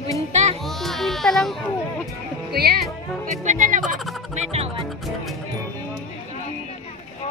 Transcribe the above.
Kwinta. 50 lang po. Kuya, pag padalawa, may tawad.